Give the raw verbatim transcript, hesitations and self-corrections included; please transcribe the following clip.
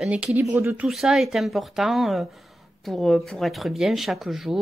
Un équilibre de tout ça est important pour, pour être bien chaque jour.